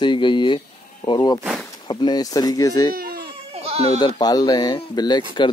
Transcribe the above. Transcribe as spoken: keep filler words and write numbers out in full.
ही गई है और वो अपने इस तरीके से अपने उधर पाल रहे हैं, ब्लैक कर।